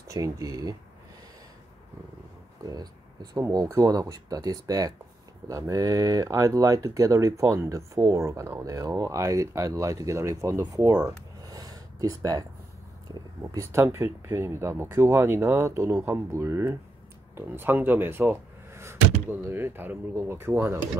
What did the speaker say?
Exchange. 그래서 뭐 교환하고 싶다. This bag. 그 다음에 I'd like to get a refund for가 나오네요. I'd like to get a refund for this bag. 뭐 비슷한 표현입니다. 뭐 교환이나 또는 환불, 또는 상점에서 물건을 다른 물건과 교환하거나.